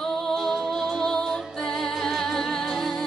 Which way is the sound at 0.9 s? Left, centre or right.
Left.